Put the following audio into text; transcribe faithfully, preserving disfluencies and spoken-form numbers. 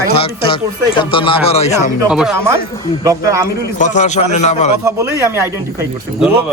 থাক, থাক, কথা না বাড়াই সামনে। ডক্টর আমার ডক্টর আমিরুল ইসলাম কথার সামনে না বাড়াই। কথা বলেই আমি আইডেন্টিফাই করছি।